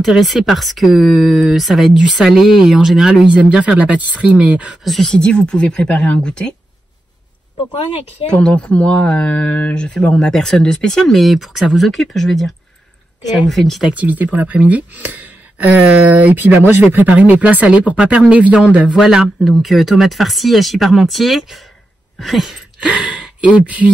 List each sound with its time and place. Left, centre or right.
0.0 s speech: centre
4.8 s speech: centre
8.3 s speech: centre
13.8 s speech: centre
22.2 s a sound: centre
22.8 s speech: centre